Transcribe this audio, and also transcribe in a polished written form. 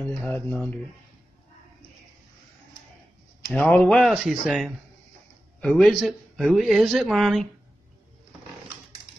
It, hiding under it. And all the while she's saying, "Who is it? Who is it, Lonnie?"